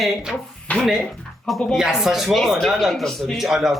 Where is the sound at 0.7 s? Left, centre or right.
Centre.